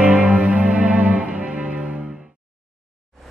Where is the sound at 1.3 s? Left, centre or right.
Right.